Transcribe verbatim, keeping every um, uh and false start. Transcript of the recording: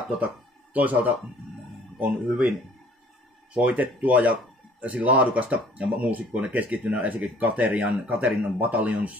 Tota, toisaalta on hyvin soitettua ja laadukasta ja muusikkoina keskittynä esimerkiksi Katerian, Katerinan Battalions.